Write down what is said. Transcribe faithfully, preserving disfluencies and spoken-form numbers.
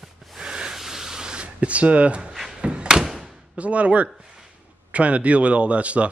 It's, uh, there's a lot of work trying to deal with all that stuff.